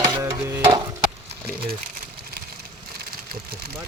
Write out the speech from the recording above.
அப்படியே.